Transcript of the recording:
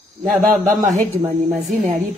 Na ba ma headman mazina yalipo.